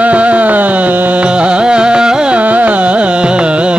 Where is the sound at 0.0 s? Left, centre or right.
Right.